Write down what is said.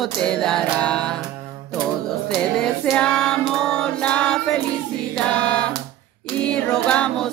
Te dará. Todos te deseamos la felicidad y rogamos.